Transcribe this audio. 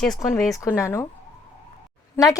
చేసుకొని వేసుకున్నాను. నాకు.